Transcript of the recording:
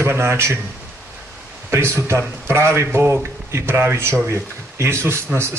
Način prisutan pravi Bog i pravi čovjek. Isus nas